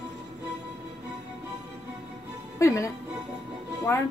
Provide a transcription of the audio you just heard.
Wait a minute. Why aren't